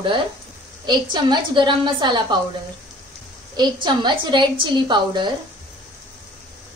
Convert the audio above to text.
1 चम्मच गरम मसाला पाउडर, 1 चम्मच red chilli powder.